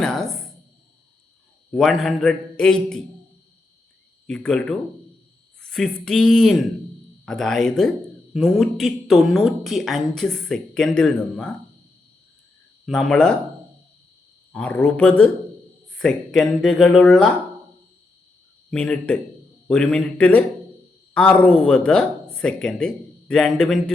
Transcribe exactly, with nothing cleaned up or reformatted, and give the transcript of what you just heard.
Minus one hundred eighty equal to fifteen. അതായത് നൂറ്റി തൊണ്ണൂറ്റി അഞ്ച് സെക്കൻഡിൽ നിന്ന് നമ്മൾ അറുപത് സെക്കൻഡുകളുള്ള മിനിറ്റ്, ഒരു മിനിറ്റിൽ അറുപത് സെക്കൻഡ്, രണ്ട് മിനിറ്റിൽ.